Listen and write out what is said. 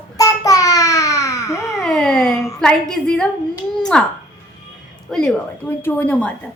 Tata. হ্যাঁ, flying kiss দিয়ে দাও। ওলে বাবা, তোমার চোনো মাথা।